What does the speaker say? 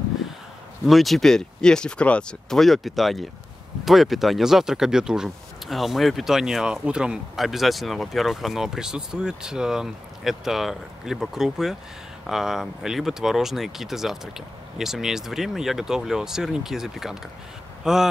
Ну и теперь, если вкратце, твое питание. Твое питание, завтрак, обед, ужин. Мое питание утром обязательно, во-первых, оно присутствует. Это либо крупы, либо творожные какие-то завтраки. Если у меня есть время, я готовлю сырники и запеканка.